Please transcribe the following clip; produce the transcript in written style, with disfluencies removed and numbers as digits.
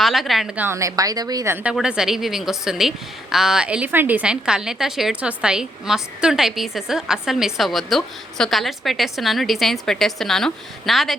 చాలా గ్రాండ్గా ఉన్నాయి. By the way, ఇదంతా కూడా జరీ వీవింగ్ వస్తుంది. ఎలిఫెంట్ డిజైన్, కల్నేత షేడ్స్ వస్తాయి. మస్తు ఉంటాయి పీసెస్, అస్సలు మిస్ అవ్వద్దు. సో కలర్స్ పెట్టేస్తున్నాను, డిజైన్స్ పెట్టేస్తున్నాను. నా దగ్గర.